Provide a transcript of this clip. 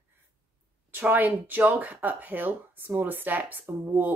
Try and jog uphill, smaller steps, and walk.